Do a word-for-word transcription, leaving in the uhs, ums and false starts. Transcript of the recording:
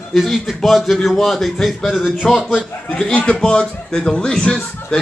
Is eat the bugs if you want. They taste better than chocolate. You can eat the bugs. They're delicious. They